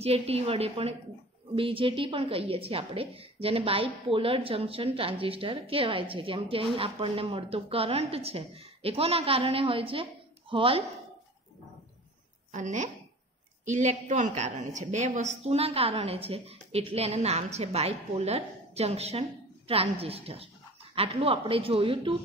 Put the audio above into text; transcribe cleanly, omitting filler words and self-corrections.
BJT વડે પણ, BJT પણ કહીએ છીએ આપણે, જેને bipolar junction transistor કહેવાય છે, કેમ કે અહીં આપણને મળતો કરંટ છે એ કોના કારણે હોય છે? હોલ અને ઇલેક્ટ્રોન કારણે છે, બે વસ્તુના કારણે છે, એટલે એનું નામ છે bipolar junction transistor. આટલું આપણે જોયું હતું.